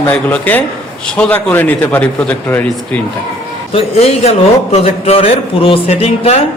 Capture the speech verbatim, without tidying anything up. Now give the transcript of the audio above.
আমরা এগুলোকে সোজা করে নিতে পারি প্রজেক্টরের স্ক্রিনটাকে। তো এই গেল প্রজেক্টরের পুরো সেটিংটা।